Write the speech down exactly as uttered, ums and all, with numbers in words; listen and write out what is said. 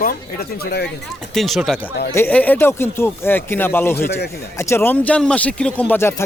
কম, এটা তিনশো টাকা কিনছি। তিনশো টাকা। এ- এ- এটাও কিন্তু আহ, কিনা ভালো হয়েছে। টাকা কিনা। আচ্ছা, রমজান মাসে কিরকম বাজার থাকে?